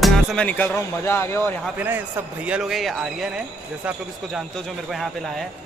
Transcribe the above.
यहाँ से मैं निकल रहा हूँ, मज़ा आ गया। और यहाँ पे ना ये सब भैया लोग हैं, ये आर्यन है जैसा आप लोग इसको जानते हो जो मेरे को यहाँ पे लाया है।